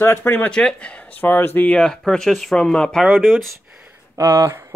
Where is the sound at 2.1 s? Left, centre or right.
Centre.